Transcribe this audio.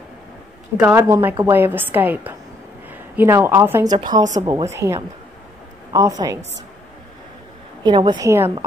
God will make a way of escape. You know, all things are possible with Him. All things. You know, with Him,